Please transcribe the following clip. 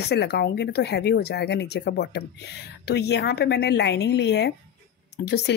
से लगाऊंगी ना तो हैवी हो जाएगा नीचे का बॉटम। तो यहाँ पे मैंने लाइनिंग ली है जो सिल्क।